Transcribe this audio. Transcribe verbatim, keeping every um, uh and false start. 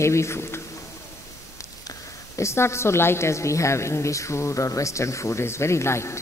Heavy food. It's not so light as we have English food or Western food, it's very light.